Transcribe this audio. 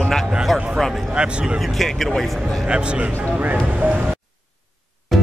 Not depart from it. Absolutely. You can't get away from that. Absolutely.